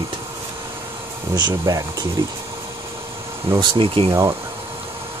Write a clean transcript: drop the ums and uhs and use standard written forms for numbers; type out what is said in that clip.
This is a bad kitty. No sneaking out.